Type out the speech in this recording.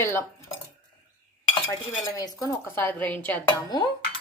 బెల్లం, పటికి బెల్లం వేసుకొని ఒకసారి గ్రైండ్ చేద్దాము.